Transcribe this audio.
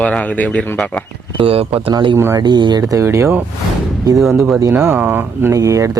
வாரம் ஆகுது, எப்படி இருக்குன்னு பார்க்கலாம். 10 நாளைக்கு முன்னாடி எடுத்த வீடியோ இது. வந்து பார்த்திங்கன்னா இன்றைக்கி எடுத்த.